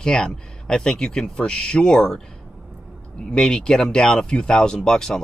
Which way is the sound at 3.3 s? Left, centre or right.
Centre.